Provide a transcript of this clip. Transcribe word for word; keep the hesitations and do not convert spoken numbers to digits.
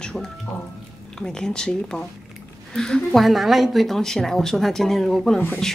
出的，哦，每天吃一包。我还拿了一堆东西来，我说他今天如果不能回去。